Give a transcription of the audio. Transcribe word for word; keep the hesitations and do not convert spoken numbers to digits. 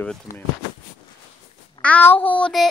Give it to me. I'll hold it.